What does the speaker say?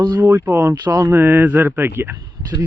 Rozwój połączony z RPG, czyli